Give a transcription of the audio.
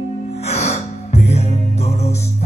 Viendo los